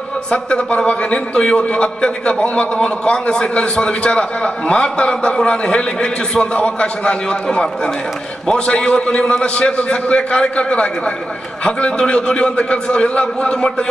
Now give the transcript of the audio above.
ಸತ್ಯದ ಪರವಾಗಿ ನಿಂತು ಇವತ್ತು ಅತ್ಯಧಿಕ ಬಹುಮತವನ್ನು ಕಾಂಗ್ರೆಸ್ ಕಲಿಸುವ ವಿಚಾರ ಮಾಡ್ತಾರಂತ ಕೂಡ ನಾನು ಹೇಳಿಕ್ಕೆ ಇಚ್ಛಿಸುವಂತ ಅವಕಾಶ ನಾನು ಇವತ್ತು ಮಾಡ್ತೇನೆ. ಬಹುಶಃ ಇವತ್ತು ನೀವು ನನ್ನ ಕ್ಷೇತ್ರದ ಸಕ್ರಿಯ ಕಾರ್ಯಕರ್ತರಾಗಿದ್ದಾರೆ. ಹಗಲಿ ದುಡಿಯುವಂತ ಕೆಲಸ ಎಲ್ಲ ಬೂತ್ ಮಟ್ಟ.